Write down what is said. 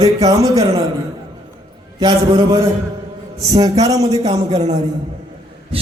काम करणारी, त्याचबरोबर सहकारामध्ये काम करणारी.